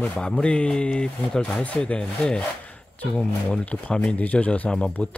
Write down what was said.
마무리 공사를 다 했어야 되는데 지금 오늘 또 밤이 늦어져서 아마 못.